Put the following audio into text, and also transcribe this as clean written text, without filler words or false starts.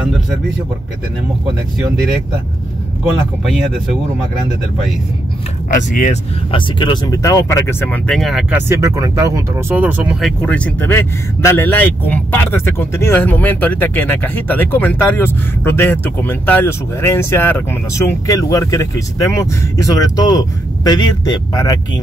El servicio porque tenemos conexión directa con las compañías de seguro más grandes del país. Así es, así que los invitamos para que se mantengan acá siempre conectados junto a nosotros. Somos HQ Racing TV. Dale like, comparte este contenido. Es el momento ahorita que en la cajita de comentarios nos dejes tu comentario, sugerencia, recomendación, qué lugar quieres que visitemos y sobre todo pedirte para que